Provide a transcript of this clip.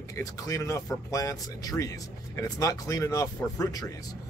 It's clean enough for plants and trees, and it's not clean enough for fruit trees.